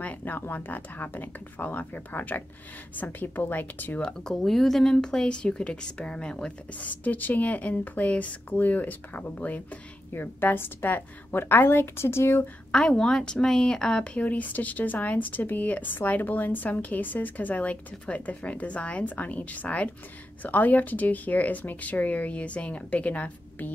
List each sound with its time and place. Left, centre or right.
0.0 s a woman's voice: left
4.0 s a woman's voice: centre; by 12.4 s left
12.7 s speech: centre
14.2 s a woman's voice: left